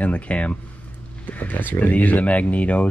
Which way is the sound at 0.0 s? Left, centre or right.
Left.